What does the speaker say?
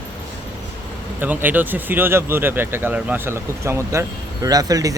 এবং এটা হচ্ছে ফিরোজা ব্লু টাইপের একটা কালার, মাশাআল্লাহ খুব চমৎকার র্যাফেল ডিজাইন।